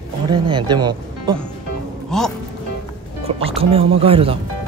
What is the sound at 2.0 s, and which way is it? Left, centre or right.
Speech, centre.